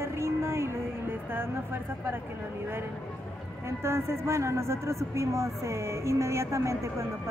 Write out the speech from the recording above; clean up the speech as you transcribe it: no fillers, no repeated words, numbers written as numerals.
Rinda y le está dando fuerza para que lo liberen. Entonces, bueno, nosotros supimos inmediatamente cuando